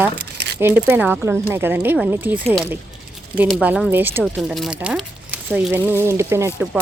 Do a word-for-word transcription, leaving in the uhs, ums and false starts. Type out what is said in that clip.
ఎండిపోయిన ఆకులు ఉంటున్నాయి కదండి, ఇవన్నీ తీసేయాలి. దీని బలం వేస్ట్ అవుతుందన్నమాట. సో ఇవన్నీ ఎండిపోయినట్టు.